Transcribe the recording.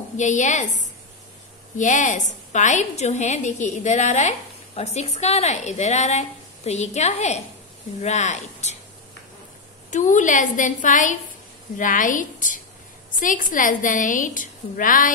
या yes? Yes. 5 जो है देखिए इधर आ रहा है और 6 कहाँ आ रहा है? इधर आ रहा है, तो ये क्या है? Right. 2 less than 5, right. 6 less than 8, right.